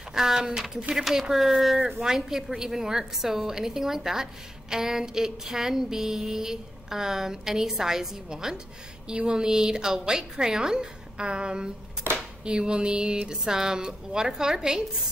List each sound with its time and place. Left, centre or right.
0.1 s a woman's voice: centre